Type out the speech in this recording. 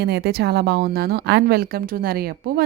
నేనైతే చాలా బాగున్నాను. And welcome to Nariappu.